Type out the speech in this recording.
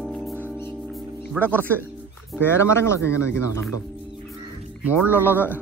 ഇവിടെ കുറച്ച് പേരമരങ്ങളൊക്കെ ഇങ്ങനെ നിൽക്കുന്നതാണ് കേട്ടോ. മുകളിലുള്ളത്.